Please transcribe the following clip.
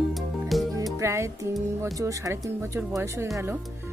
আজকে প্রায় 3 বছর 3.5 বছর বয়স হয়ে গেল।